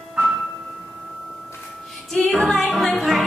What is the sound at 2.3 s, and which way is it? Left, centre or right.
Music, centre.